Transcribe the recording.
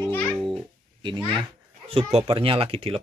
ininya, subwoofernya lagi dilepas.